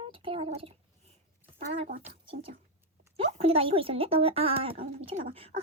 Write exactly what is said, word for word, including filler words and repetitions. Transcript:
쭉 때려가지고 날아갈 것 같아 진짜. 어? 근데 나 이거 있었네? 나 왜, 아, 아, 약간 미쳤나봐. 아.